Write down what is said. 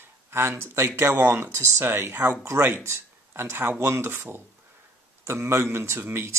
And they go on to say how great and how wonderful the moment of meeting.